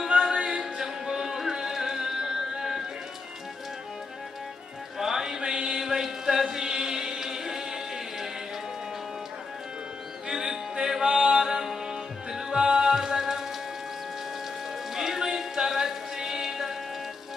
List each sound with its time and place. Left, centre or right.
0.2 s music: centre
4.9 s mantra: centre
5.7 s chant: centre
10.2 s music: centre
11.0 s mantra: right
11.3 s music: centre
12.9 s music: centre
14.9 s music: centre